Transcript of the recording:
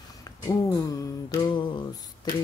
1, 2, 3.